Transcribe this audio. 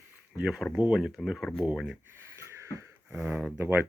Є фарбовані та не фарбовані. Давайте.